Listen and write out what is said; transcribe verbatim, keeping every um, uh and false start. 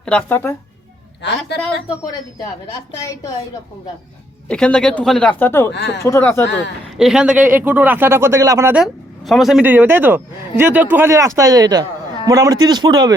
রাস্তাটা রাস্তাও তো করে দিতে হবে, রাস্তা এই তো এইরকম রাস্তা। এখান থেকে একটুখানি রাস্তা তো ছো- ছোট রাস্তা তো, এখান থেকে একটু রাস্তাটা করতে গেলে আপনাদের সমস্যা মিটে যাবে, তাই তো? যেহেতু একটুখানি রাস্তা এটা মোটামুটি তিরিশ ফুট হবে।